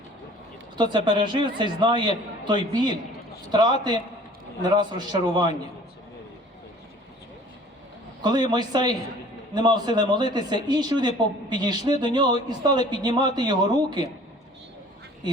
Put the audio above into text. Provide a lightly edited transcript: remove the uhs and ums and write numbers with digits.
Хто це пережив, цей знає той біль, втрати, не раз розчарування. Коли Мойсей не мав сили молитися, інші люди підійшли до нього і стали піднімати його руки.